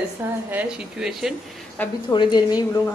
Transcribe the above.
ऐसा है सिचुएशन। अभी थोड़ी देर में ही वो लोग।